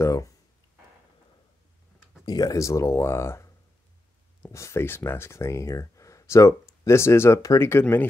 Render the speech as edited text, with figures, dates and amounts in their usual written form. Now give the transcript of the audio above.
So you got his little face mask thingy here. So this is a pretty good mini.